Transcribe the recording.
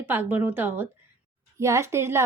पाक बनवतो आहोत. या स्टेजला.